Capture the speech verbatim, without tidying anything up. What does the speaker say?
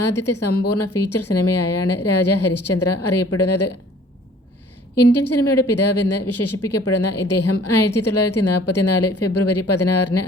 ആദ്യത്തെ സമ്പൂർണ്ണ ഫീച്ചർ സിനിമയായാണ് രാജാ ഹരിശ്ചന്ദ്ര അറിയപ്പെടുന്നത്. ഇന്ത്യൻ സിനിമയുടെ പിതാവെന്ന് വിശേഷിപ്പിക്കപ്പെടുന്ന ഇദ്ദേഹം ആയിരത്തി തൊള്ളായിരത്തി നാൽപ്പത്തി നാല് ഫെബ്രുവരി പതിനാറിന്.